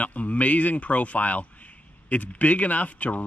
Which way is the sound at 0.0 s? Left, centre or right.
Left.